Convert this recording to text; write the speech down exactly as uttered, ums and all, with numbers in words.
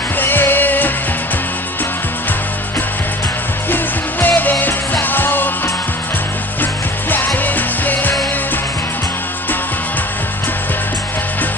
Plan. 'Cause the way they talk is just a crying shame.